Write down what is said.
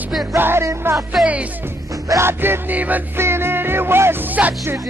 Spit right in my face, but I didn't even feel it. It was such a